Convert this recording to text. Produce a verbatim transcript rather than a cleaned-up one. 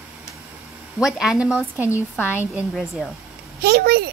What animals can you find in Brazil? He was.